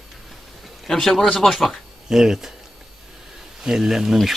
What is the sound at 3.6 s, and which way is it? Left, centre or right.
Speech, centre.